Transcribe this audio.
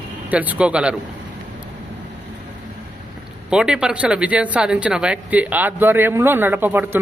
తెలుసుకోగలరు. పోటీ పరీక్షల విజయం సాధించిన వ్యక్తి ఆధ్వర్యంలో నడపబడుతున్న.